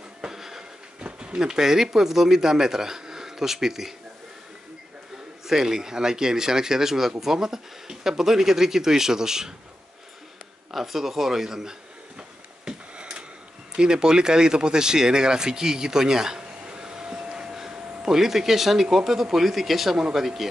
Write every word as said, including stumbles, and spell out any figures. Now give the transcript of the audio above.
Είναι περίπου εβδομήντα μέτρα το σπίτι. Θέλει ανακαίνιση, αν εξαιρέσουμε τα κουφώματα, και από εδώ είναι η κεντρική του είσοδος. Αυτό το χώρο είδαμε. Είναι πολύ καλή η τοποθεσία, είναι γραφική η γειτονιά. Πωλείται και σαν οικόπεδο, πωλείται και σαν μονοκατοικία.